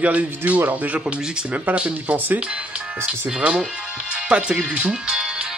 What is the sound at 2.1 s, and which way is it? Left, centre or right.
Speech, right.